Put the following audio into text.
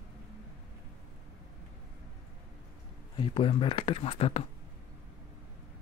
Ahí pueden ver el termostato.